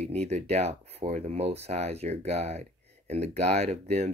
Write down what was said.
Neither doubt, for the Most High is your guide, and the guide of them.